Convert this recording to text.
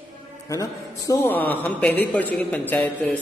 है ना। सो हम पहले ही पढ़ चुके पंचायत।